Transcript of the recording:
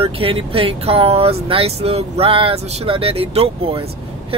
Candy paint cars, nice little rides and shit like that. They dope boys.